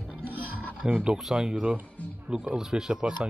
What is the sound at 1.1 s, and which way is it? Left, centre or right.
Speech, centre.